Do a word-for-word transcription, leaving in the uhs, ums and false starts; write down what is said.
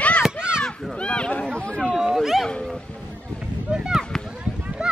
Ja, dat kan anders nog even.